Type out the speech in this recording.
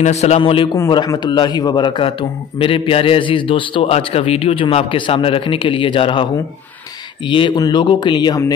अस्सलाम वालेकुम वरहमतुल्लाहि वबरकातुहू। मेरे प्यारे अज़ीज़ दोस्तों, आज का वीडियो जो मैं आपके सामने रखने के लिए जा रहा हूँ, ये उन लोगों के लिए हमने।